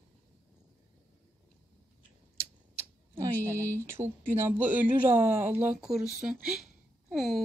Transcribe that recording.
Ay çok günah. Bu ölür ha. Allah korusun. Oo.